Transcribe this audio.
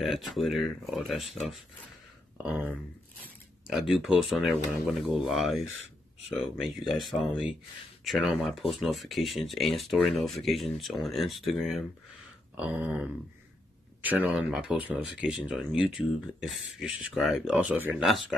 Twitter, all that stuff. I do post on there when I'm going to go live, so make you guys follow me. Turn on my post notifications and story notifications on Instagram. Turn on my post notifications on YouTube if you're subscribed. Also, if you're not subscribed,